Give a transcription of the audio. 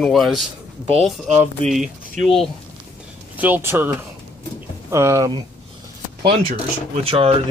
Was both of the fuel filter plungers, which are